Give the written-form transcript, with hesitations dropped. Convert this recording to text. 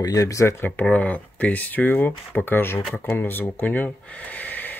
Я обязательно протестю его, покажу, как он, звук у него.